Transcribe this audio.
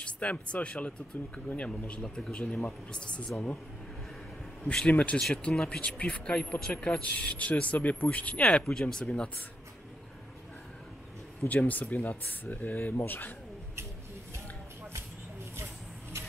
Wstęp, coś, ale to tu nikogo nie ma. Może dlatego, że nie ma po prostu sezonu. Myślimy, czy się tu napić piwka i poczekać, czy sobie pójść. Nie, pójdziemy sobie nad morze.